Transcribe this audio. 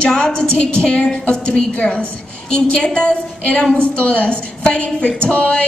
Job to take care of three girls. Inquietas éramos todas, fighting for toys.